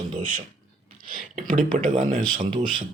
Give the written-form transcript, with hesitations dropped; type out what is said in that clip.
சந்தோஷம். இப்படிப்பட்டதான சந்தோஷத்தை.